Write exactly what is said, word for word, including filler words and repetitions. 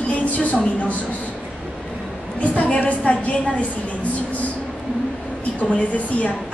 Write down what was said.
Silencios ominosos. Esta guerra está llena de silencios. Y como les decía,